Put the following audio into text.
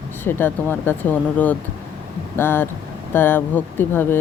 সেটা তোমার কাছে অনুরোধ। আর তারা ভক্তিভাবে।